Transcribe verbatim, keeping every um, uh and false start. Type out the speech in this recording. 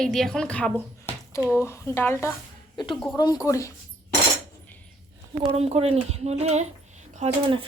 এই দিয়ে এখন খাবো। তো ডালটা একটু গরম করি, গরম করে নিই, নইলে খাওয়া যাবে না।